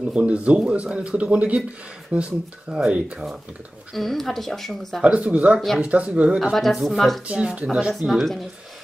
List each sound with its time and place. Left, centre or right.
0.1 s speech: centre
3.9 s speech: centre
5.0 s speech: right
6.5 s speech: centre
7.2 s speech: centre
7.9 s speech: centre